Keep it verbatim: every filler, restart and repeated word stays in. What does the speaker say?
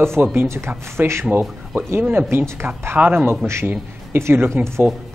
For a bean to cup fresh milk or even a bean to cup powder milk machine if you're looking for.